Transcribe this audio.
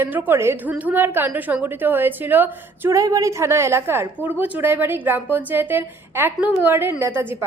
কেন্দ্র করে ধুন্ধুমার কাণ্ড সংঘটিত হয়েছিল চুড়াইবাড়ি থানা এলাকার পূর্ব চুড়াইবাড়ি গ্রাম পঞ্চায়েতের ১ নং ওয়ার্ডের নেতাজি।